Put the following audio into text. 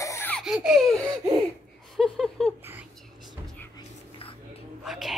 Okay.